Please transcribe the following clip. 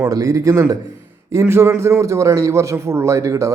Model ഇരിക്കുന്നുണ്ട്. ഇൻഷുറൻസിനെ കുറിച്ച് പറയുകയാണെങ്കിൽ ഈ വർഷം ഫുള്ളായിട്ട് കിട്ടും.